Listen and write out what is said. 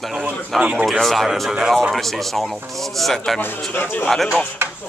När de åker serve och sånt där. Ja, precis. Ha något att sätta emot. Så ja, det är bra.